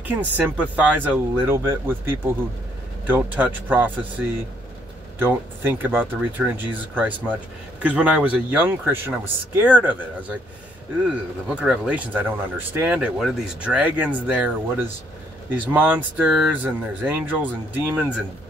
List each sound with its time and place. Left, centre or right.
0.0 s speech: centre
5.2 s speech: centre